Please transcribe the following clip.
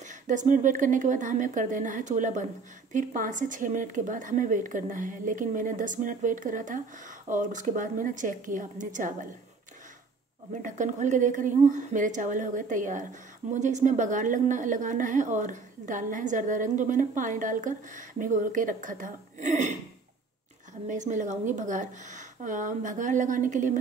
10 minute wait करने के बाद हमें कर देना है चूल्हा बंद। फिर 5 से 6 मिनट के बाद हमें वेट करना है, लेकिन मैंने 10 मिनट वेट करा था और उसके बाद मैंने चेक किया अपने चावल और मैं ढक्कन खोल के देख रही हूँ, मेरे चावल हो गए तैयार। मुझे इसमें बघार लगाना है और डालना है जर्दा रंग, जो मैंने पानी डालकर भिगो के रखा था। अब मैं इसमें लगाऊंगी बघार। बघार लगाने के लिए मैं